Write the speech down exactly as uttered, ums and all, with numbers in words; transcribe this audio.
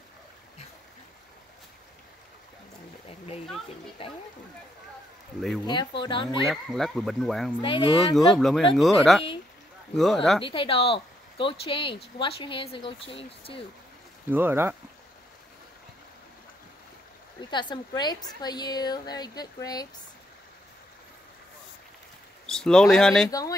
Đang, đang đi đi chừng bị té. Liều lắm. Careful, Dominic. Lát lát bị bệnh hoạn, ngứa ngứa lên mấy ngứa rồi đó. Ngứa rồi đó. Đi thay đồ. Go change. Wash your hands and go change too. Ngứa rồi đó. We got some grapes for you. Very good grapes. Slowly, honey.